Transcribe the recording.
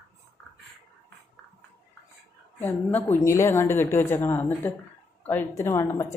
എന്ന് കുഞ്ഞിലേ എങ്ങാണ്ട് കെട്ടി വെച്ചേക്കണം. എന്നിട്ട് കഴുത്തിന് വണ്ണം വച്ച.